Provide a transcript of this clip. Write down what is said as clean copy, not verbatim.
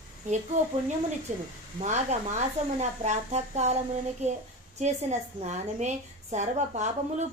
ఎక్కువ పుణ్యమునిచ్చును. మాఘ మాసమున ప్రాతకాలమునకే చేసిన స్నానమే సర్వ పాపములు.